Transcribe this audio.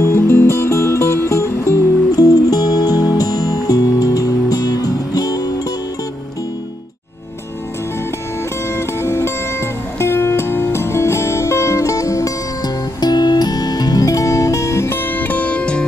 (no speech)